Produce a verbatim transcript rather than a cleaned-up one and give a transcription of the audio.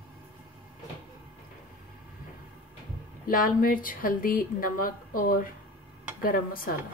लाल मिर्च, हल्दी, नमक और गरम मसाला।